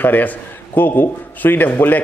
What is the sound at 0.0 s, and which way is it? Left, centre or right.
A man's voice, left.